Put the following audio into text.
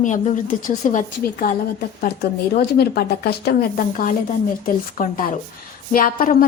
మీ అభివృద్ధి చూసి వచ్చి మీ కాళ్ళ వద్దకు పడుతుంది. ఈరోజు మీరు పడ్డ కష్టం వ్యర్థం కాలేదని మీరు తెలుసుకుంటారు. వ్యాపారం.